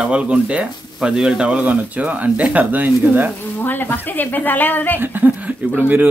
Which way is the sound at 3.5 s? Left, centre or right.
Left.